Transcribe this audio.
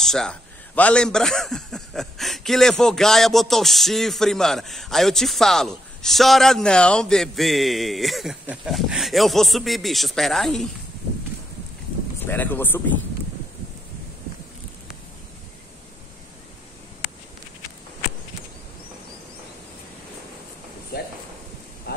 Vai lembrar que levou gaia, botou chifre, mano. Aí eu te falo, chora não, bebê. Eu vou subir, bicho, espera aí. Espera que eu vou subir. Certo?